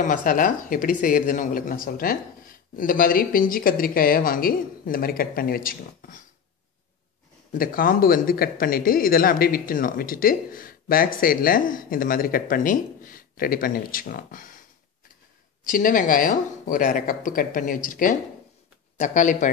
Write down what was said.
மசாலா எப்படி செய்கிறதுன்னு உங்களுக்கு நான் சொல்கிறேன். இந்த மாதிரி பிஞ்சு கத்திரிக்காயை வாங்கி இந்த மாதிரி கட் பண்ணி வச்சுக்கணும். இந்த காம்பு வந்து கட் பண்ணிவிட்டு இதெல்லாம் அப்படியே விட்டுடணும். விட்டுட்டு பேக் சைடில் இந்த மாதிரி கட் பண்ணி ரெடி பண்ணி வச்சுக்கணும். சின்ன வெங்காயம் ஒரு அரை கப்பு கட் பண்ணி வச்சுருக்கேன். தக்காளி பழம்.